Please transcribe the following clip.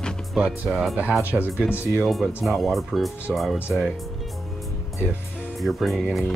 But the hatch has a good seal, but it's not waterproof, so I would say if you're bringing any